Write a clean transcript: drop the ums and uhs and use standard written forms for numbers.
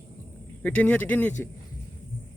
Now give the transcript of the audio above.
এই ট্রেন নিয়ে আছে, ট্রেন নিয়েছে।